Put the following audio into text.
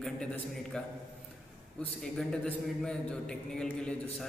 घंटे 10 मिनट का। उस 1 घंटे 10 मिनट में जो टेक्निकल के लिए जो सर।